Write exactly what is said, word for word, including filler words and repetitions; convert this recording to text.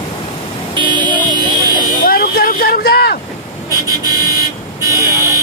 रुक जा रुक जा रुक जा।